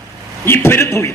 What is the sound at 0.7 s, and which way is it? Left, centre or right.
Speech, left.